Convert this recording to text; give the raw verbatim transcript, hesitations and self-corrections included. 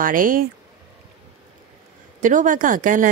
ပါတယ်။သူတို့ဘက်ကကမ်းလှမ်း